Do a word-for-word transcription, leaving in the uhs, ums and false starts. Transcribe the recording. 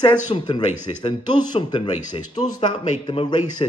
Says something racist and does something racist, does that make them a racist?